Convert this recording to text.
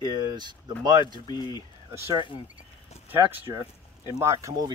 is the mud to be a certain texture. And Mark, come over.